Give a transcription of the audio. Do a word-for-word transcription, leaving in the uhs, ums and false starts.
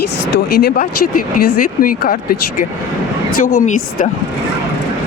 Місто і не бачити візитної карточки цього міста.